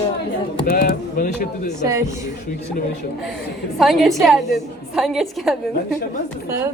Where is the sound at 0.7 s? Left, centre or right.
Left.